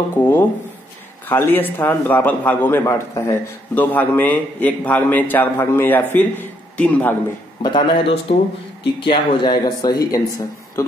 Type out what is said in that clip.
को खाली स्थान बराबर भागों में बांटता है, 2 भाग में, 1 भाग में, 4 भाग में या फिर 3 भाग में। बताना है दोस्तों कि क्या हो जाएगा सही आंसर। तो।